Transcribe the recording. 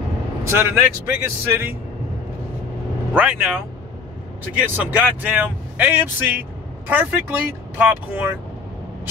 To the next biggest city right now to get some goddamn AMC perfectly popcorn.